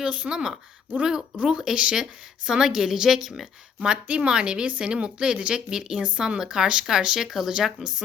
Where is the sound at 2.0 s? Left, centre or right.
Centre.